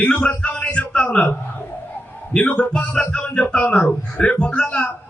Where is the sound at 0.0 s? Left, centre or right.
Centre.